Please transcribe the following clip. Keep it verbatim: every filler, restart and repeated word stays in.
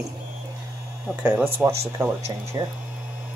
Okay, let's watch the color change here.